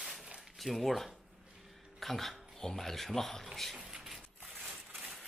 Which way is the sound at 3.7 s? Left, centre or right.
Centre.